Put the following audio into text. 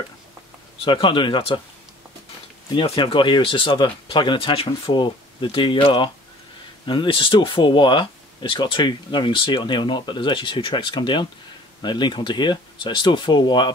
So I can't do any better. And the other thing I've got here is this other plug-in attachment for the DER, and this is still 4-wire. It's got two, I don't know if you can see it on here or not, but there's actually two tracks come down and they link onto here. So it's still 4-wire.